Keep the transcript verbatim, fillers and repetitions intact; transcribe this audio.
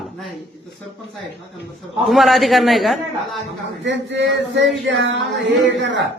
नाही, इथं सरपंच आहेत ना, त्यांना सरपंच. तुम्हाला अधिकार नाही का? मला अधिकार नाही. त्यांचे सही घ्या, हे करा.